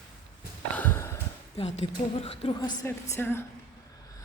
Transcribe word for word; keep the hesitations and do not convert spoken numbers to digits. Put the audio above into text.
П'ятий поверх, друга секція.